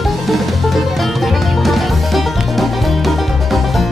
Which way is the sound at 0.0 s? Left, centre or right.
Centre.